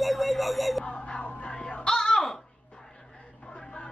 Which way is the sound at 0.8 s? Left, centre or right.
Left.